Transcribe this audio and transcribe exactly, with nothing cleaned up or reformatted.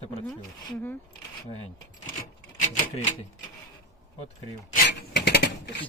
Це працює. Угу. Легенько. Закритий. Відкрив.